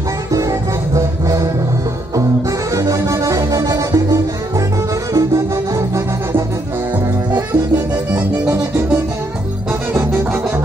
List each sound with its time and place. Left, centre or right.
0.3 s music: right
2.7 s music: right